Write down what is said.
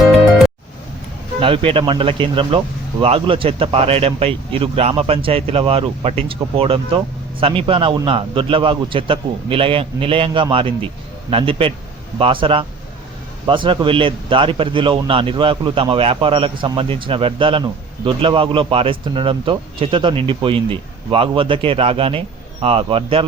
నవీపేట మండల కేంద్రంలో వాగుల చెత్త పారేయడంపై ఇరు గ్రామ పంచాయతీల వారు పట్టించుకోకపోవడంతో సమీపాన ఉన్న దొడ్లవాగు చెత్తకు నిలయంగా మారింది. నందిపేట్ బాసరకు వెళ్లే దారి పరిధిలో ఉన్న నిర్వాహకులు తమ వ్యాపారాలకు సంబంధించిన వ్యర్థాలను దొడ్లవాగులో పారేస్తుండడంతో చెత్తతో నిండిపోయింది. వాగు వద్దకే రాగానే ఆ వ్యర్థాల.